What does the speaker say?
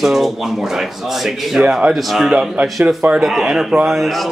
So one more die because it's 6. Yeah, I just screwed up. I should have fired at the Enterprise.